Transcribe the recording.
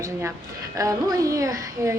Ну і